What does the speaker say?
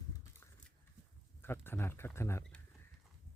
คักขนาดคักขนาด